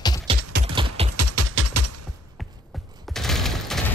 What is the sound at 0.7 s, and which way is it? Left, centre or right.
Typing, centre.